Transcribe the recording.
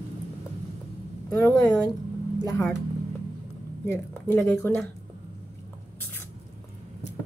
Pero ngayon, lahat, nilagay ko na.